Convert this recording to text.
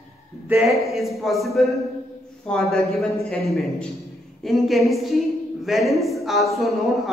that is possible for the given element. In chemistry, valence, also known